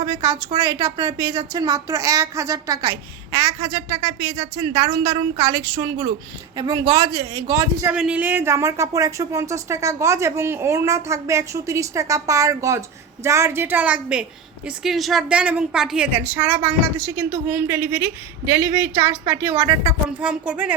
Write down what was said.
কাজ করা। এটা আপনারা পেয়ে যাচ্ছেন মাত্র 1000 টাকায়। 1000 টাকায় পেয়ে যাচ্ছেন দারুণ দারুণ কালেকশনগুলো। এবং গজ গজ হিসাবে নিলে জামার কাপড় 150 টাকা গজ এবং ওড়না থাকবে 130 টাকা পার গজ। যার যেটা লাগবে স্ক্রিনশট দেন এবং পাঠিয়ে দেন। সারা বাংলাদেশে কিন্তু home delivery, delivery charge পাঠিয়ে অর্ডারটা কনফার্ম করবেন।